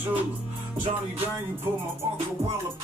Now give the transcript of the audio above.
Johnny Dang, you put my uncle well.